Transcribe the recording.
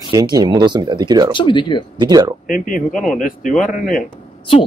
現金に戻すみたいなできるやろ。処理できるやん。できるやろ。返品不可能ですって言われるやん。そう。